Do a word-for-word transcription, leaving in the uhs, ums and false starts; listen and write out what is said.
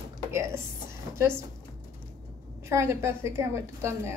Yes, just trying the best I can with the thumbnail.